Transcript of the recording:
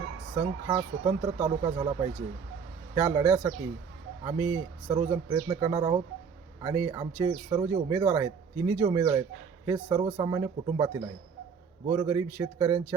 संख हा स्वतंत्र तालुका झाला पाहिजे. ह्या लढ्यासाठी आम्ही सर्वजण प्रयत्न करणार आहोत आणि आमचे सर्व जे उमेदवार आहेत, तिन्ही जे उमेदवार आहेत, हे सर्वसामान्य कुटुंबातील आहेत, गोरगरीब शेतकऱ्यांच्या.